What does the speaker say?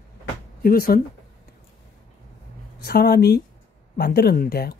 이것은 사람이 만들었는데.